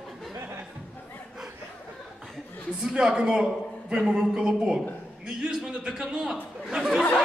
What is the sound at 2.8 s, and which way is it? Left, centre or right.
Speech, centre.